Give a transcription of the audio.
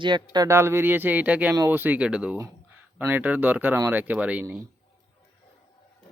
যে একটা ডাল বেরিয়েছে, এইটাকে আমি অবশ্যই কেটে দেবো, কারণ এটার দরকার আমার একেবারেই নেই।